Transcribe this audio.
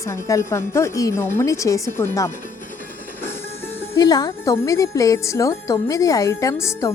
సంకల్పంతో ఈ నోముని చేసుకుందాం. ఇలా 9 ప్లేట్స్లో 9 ఐటమ్స్.